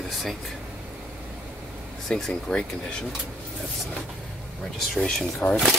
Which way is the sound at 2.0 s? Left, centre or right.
Centre.